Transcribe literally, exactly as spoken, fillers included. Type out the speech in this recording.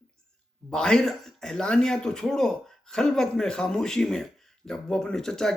बाहर ऐलानिया तो छोड़ो, खलवत में, खामोशी में जब वो अपने चचा।